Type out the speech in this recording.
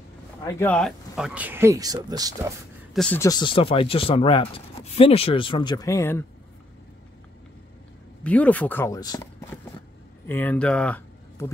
I got a case of this stuff. This is just the stuff I just unwrapped. Finishers from Japan. Beautiful colors. And we'll be